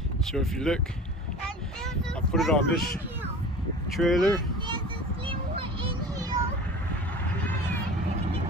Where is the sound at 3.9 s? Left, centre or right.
Centre.